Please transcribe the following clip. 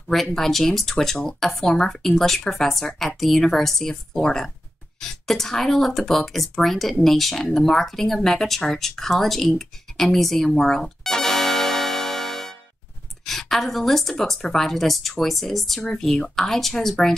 Written by James Twitchell, a former English professor at the University of Florida. The title of the book is Branded Nation, The Marketing of Megachurch, College Inc., and Museum World. Out of the list of books provided as choices to review, I chose Branded